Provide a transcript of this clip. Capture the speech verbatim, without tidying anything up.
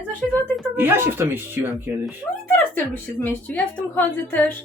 Za sześć złotych to I ja się w to mieściłem kiedyś. Teraz też byś się zmieścił. Ja w tym chodzę też.